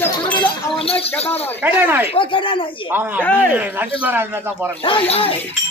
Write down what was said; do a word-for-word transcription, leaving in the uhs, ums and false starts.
அவன் தான் கெடா நாய். கெடா நாய். ஓ, கெடா நாய். ஆமா, நட்டு பேரா தான் போறாங்க. ஏய், ஏய்.